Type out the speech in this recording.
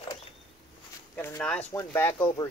Got a nice one back over